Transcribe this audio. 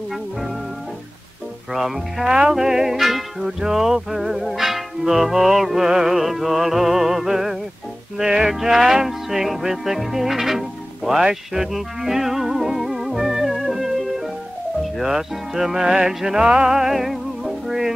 From Calais to Dover, the whole world all over, they're dancing with the king. Why shouldn't you? Just imagine I'm